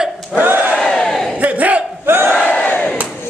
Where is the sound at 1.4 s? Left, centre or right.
Right.